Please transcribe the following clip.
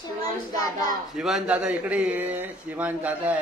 शिवांश दादा. शिवान दादा इकडे ये. शिवान दादा.